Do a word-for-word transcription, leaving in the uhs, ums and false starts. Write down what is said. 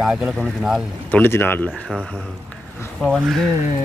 ஆயிரத்தி தொள்ளாயிரத்தி தொண்ணூற்றி நாலு. தொண்ணூற்றி நாலில். ஆஹா. இப்போ வந்து.